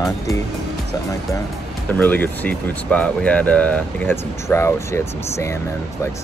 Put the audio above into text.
Something like that. Some really good seafood spot. We had, I think I had some trout. She had some salmon, like.